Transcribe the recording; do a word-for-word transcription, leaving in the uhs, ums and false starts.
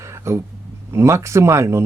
Е, Максимально.